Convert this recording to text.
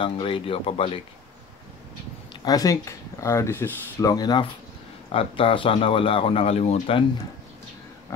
Radio pabalik. I think this is long enough at sana wala akong nakalimutan.